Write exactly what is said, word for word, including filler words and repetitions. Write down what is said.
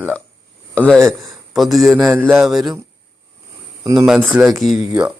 അത് പൊതുജനം എല്ലാവരും ഒന്ന് മനസ്സിലാക്കിയിരിക്കുക.